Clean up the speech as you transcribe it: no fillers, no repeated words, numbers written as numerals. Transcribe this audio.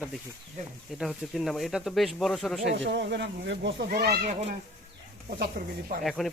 দেখি, এটা হচ্ছে 3 নাম্বার। এটা তো বেশ বড় সড়ো সাইজের। গোস্ত ধরা আছে এখন 75 কেজি পার। এখনই।